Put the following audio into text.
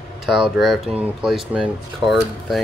Tile drafting placement card thing.